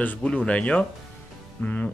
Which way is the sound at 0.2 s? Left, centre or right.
Left.